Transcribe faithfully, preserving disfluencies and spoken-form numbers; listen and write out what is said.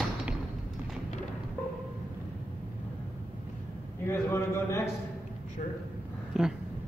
You guys wanna go next? Sure. Yeah.